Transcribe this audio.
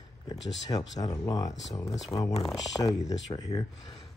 It just helps out a lot. So that's why I wanted to show you this right here.